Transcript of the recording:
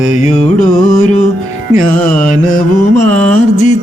യോടോരോ ജ്ഞാനവുമാർജി.